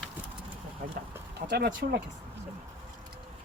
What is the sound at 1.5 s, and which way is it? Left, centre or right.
Speech, right.